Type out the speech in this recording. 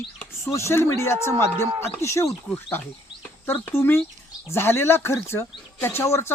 Social मीडियाचं माध्यम अतिशय उत्कृष्ट आहे. तर तुम्ही झालेला खर्च त्याच्यावरचा.